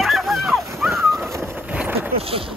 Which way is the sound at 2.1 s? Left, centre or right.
Right.